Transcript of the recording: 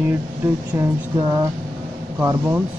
Need to change the carbons.